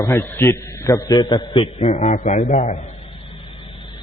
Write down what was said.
ให้จิตกับเจตสิกอาศัยได้